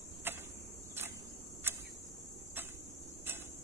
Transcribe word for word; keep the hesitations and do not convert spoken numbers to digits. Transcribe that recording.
(no speech)